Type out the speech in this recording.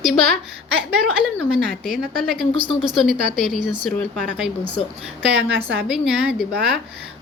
'Di ba? Ay, pero alam naman natin na talagang gustong-gusto ni Tatay Rizal si Roel para kay Bunso. Kaya nga sabi niya, 'di ba?